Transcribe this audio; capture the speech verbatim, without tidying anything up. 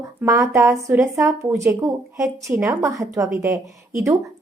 ಮಾತಾ ಸುರಸಾ ಪೂಜೆಗೂ ಹೆಚ್ಚಿನ ಮಹತ್ವವಿದೆ. ಇದು.